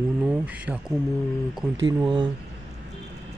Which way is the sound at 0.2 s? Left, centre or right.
Centre.